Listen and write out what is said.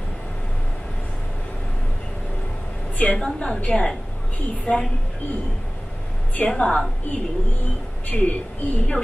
前方到站 T3E，前往101至E6。